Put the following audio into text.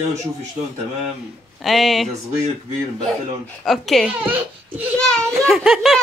شوفي شلون تمام. إيه. إذا صغير كبير نبدلهم. Okay.